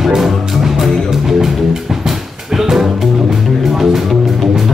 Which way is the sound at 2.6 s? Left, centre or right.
Centre.